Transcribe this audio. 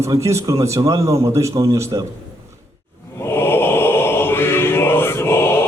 Франківського національного медичного університету.